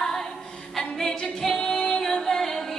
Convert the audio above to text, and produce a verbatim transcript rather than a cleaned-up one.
And made you king of any.